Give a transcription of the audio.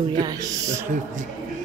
Yes.